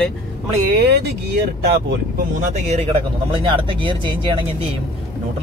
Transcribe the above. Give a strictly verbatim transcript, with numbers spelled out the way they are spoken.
നമ്മൾ ഏത് ഗിയർ ഇട്ടാൽ പോലും, ഇപ്പൊ മൂന്നാമത്തെ ഗിയർ കിടക്കുന്നു, നമ്മൾ ഇനി അടുത്ത ഗിയർ ചേഞ്ച് ചെയ്യണമെങ്കിൽ എന്ത് ചെയ്യും? ന്യൂട്രൽ.